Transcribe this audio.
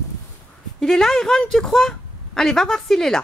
Il est là, Iron, tu crois? Allez, va voir s'il est là.